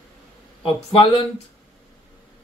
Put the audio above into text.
Opvallend.